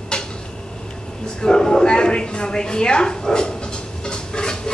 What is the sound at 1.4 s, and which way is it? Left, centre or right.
A woman's voice, centre.